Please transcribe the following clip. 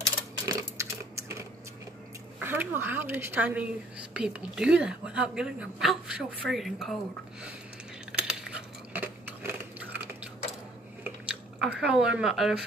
I don't know how these Chinese people do that without getting their mouth so freaking cold. I saw one of my other